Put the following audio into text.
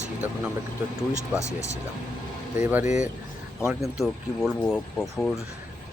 তখন আমরা কিন্তু ট্যুরিস্ট বাসে এসেছিলাম। তো এবারে আমার কিন্তু কি বলবো, প্রভুর।